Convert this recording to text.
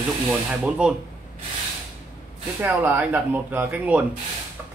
Sử dụng nguồn 24V. Tiếp theo là anh đặt một cái nguồn.